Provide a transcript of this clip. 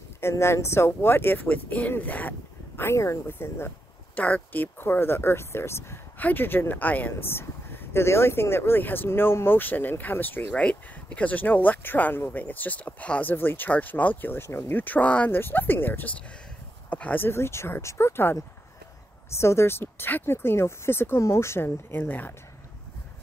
And then, so what if within that iron, within the dark, deep core of the earth, there's hydrogen ions? They're the only thing that really has no motion in chemistry, right? Because there's no electron moving. It's just a positively charged molecule. There's no neutron. There's nothing there. Just a positively charged proton. So there's technically no physical motion in that.